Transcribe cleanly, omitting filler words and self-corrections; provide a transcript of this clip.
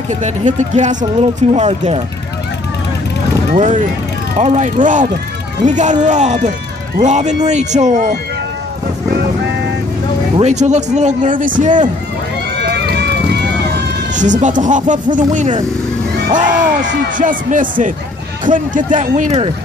And then hit the gas a little too hard there. All right, Rob. We got Rob. Rob and Rachel. Rachel looks a little nervous here. She's about to hop up for the wiener. Oh, she just missed it. Couldn't get that wiener.